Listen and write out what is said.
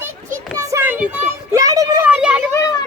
Sen bitti. Yerde biri var, yerde biri var.